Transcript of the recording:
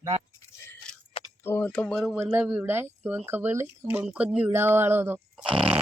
તો બરોબર ના બીવડાય, એવન ખબર નહીં કે બંકો જ બીવડાવવા વાળો હતો.